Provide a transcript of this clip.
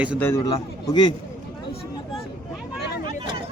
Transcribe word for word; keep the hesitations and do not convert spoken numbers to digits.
सुद्धा जोडला. ओके.